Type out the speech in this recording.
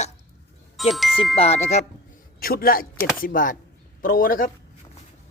70 บาทนะครับ ชุดละ 70 บาท โปรนะครับ